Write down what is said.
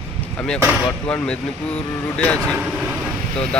আমি এখন বর্তমান মেদিনীপুর রুটে আছি। তো।